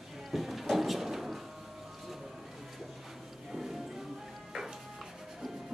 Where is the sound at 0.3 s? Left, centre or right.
Centre.